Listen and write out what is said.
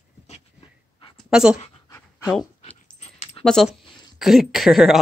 Muzzle. Nope. Muzzle. Good girl.